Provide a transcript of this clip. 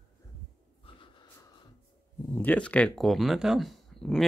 Детская комната.